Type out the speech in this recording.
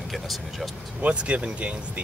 Getting us in adjustments. What's given Gaines the